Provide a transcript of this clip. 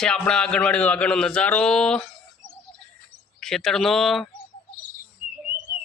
છે આપણા આંગણવાડીનો આગળનો નજારો ખેતરનો.